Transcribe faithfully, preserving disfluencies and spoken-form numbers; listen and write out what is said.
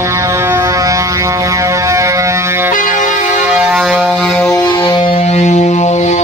(no speech)